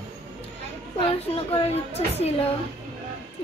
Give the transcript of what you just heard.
পড়াশোনা করার ইচ্ছা ছিল।